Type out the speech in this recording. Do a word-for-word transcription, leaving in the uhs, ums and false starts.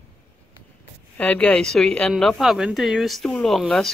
Alright guys, so we end up having to use two longer.